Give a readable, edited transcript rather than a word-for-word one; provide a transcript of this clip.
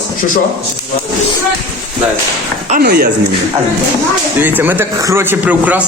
Що? Дай. А ну я зніму. Дивіться, ми так, коротше, приукрасили.